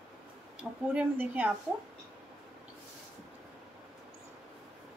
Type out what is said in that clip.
और पूरे में देखिए आपको।